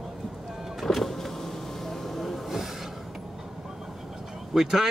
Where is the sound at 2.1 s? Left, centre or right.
Centre.